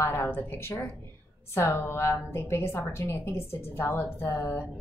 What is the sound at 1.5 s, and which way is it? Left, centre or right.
A woman's voice, left.